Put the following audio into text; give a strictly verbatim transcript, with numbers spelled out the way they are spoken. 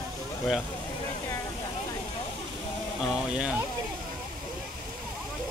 Where? Right there on that side. Oh yeah.